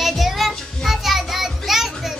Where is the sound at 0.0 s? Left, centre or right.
Centre.